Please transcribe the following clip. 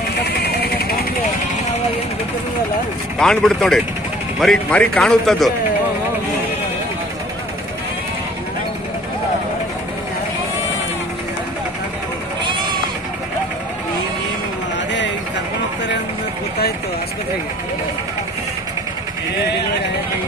ಕಾಣ್ಬಿಡುತ್ತೆ ನೋಡಿ, ಮರಿ ಮರಿ ಕಾಣುತ್ತದು. ಅದೇ ಕರ್ಕೊಂಡು ಹೋಗ್ತಾರೆ ಅನ್ನೋದು ಗೊತ್ತಾಯ್ತು ಆಸ್ಪತ್ರೆಗೆ.